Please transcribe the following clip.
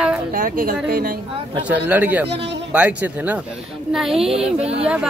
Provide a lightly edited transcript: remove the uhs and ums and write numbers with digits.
Tyre की गलती नहीं। अच्छा, लड़ गया, बाइक से थे ना? नहीं भैया।